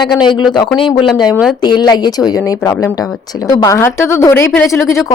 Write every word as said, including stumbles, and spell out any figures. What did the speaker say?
কেন এগুলো? তখনই আমি বললাম যে আমি মনে হয় তেল লাগিয়েছি, ওই জন্য এই প্রবলেমটা হচ্ছিল। তো বাঁ হাতটা তো ধরেই ফেলেছিল, কিছু।